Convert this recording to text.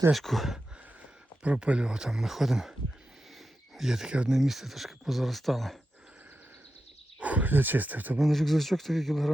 Стежку пропилював, там ми ходимо. Є таке одне місце, трошки позаростало. Фух, я чистив. То в мене рюкзачок такий кілограм.